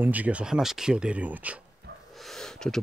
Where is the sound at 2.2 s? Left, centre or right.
Centre.